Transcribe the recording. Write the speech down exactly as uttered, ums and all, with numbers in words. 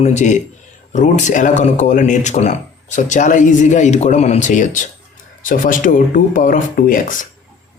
నుంచి రూట్స్ ఎలా కనుక్కోవాలో నేర్చుకున్నాం. సో చాలా ఈజీగా ఇది కూడా మనం చేయొచ్చు. So first two power of two x.